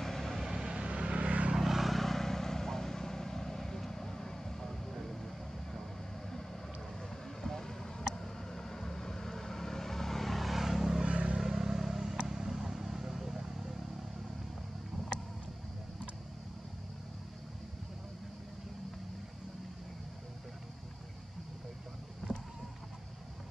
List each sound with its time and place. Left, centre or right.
0.0 s vehicle: centre
0.5 s vehicle: right
0.8 s vehicle: right
1.6 s vehicle: centre
2.0 s vehicle: centre
7.0 s vehicle: centre
11.1 s vehicle: right
11.3 s vehicle: centre